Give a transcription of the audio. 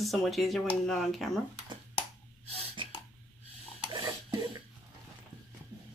It's so much easier when you're not on camera.